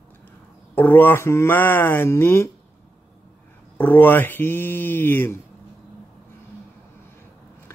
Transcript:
Rahmani Rahim.